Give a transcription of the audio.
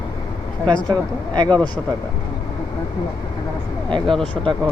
প্রাইসটা কত? 1100 টাকা। 1100 টাকা।